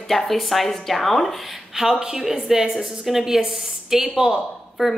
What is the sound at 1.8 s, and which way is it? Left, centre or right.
A woman's voice, centre.